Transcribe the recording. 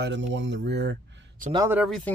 And the one in the rear. So now that everything